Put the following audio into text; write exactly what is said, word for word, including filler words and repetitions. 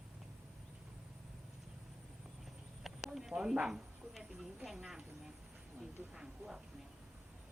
เพราะมันบัง คุณแม่ไปยิงแทงน้ำคุณแม่ยิงอยู่ข้างขั้วคุณแม่